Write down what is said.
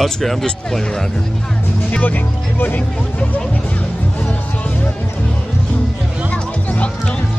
That's great. I'm just playing around here. Keep looking. Keep looking.